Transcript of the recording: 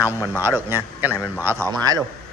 Không, mình mở được nha, cái này mình mở thoải mái luôn.